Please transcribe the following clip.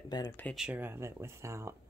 Better picture of it without